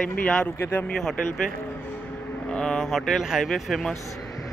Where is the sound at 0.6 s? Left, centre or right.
Left.